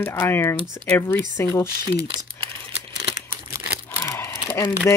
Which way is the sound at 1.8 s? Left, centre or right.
Right.